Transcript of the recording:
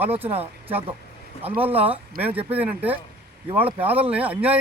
ఆలోచన చేద్దాం. అందువల్ల మేము చెప్పేది ఏంటంటే ఇవాళ పేదల్ని అన్యాయం.